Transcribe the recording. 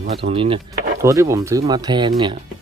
ว่าตรงนี้เนี่ย ตัวที่ผมซื้อมาแทนเนี่ย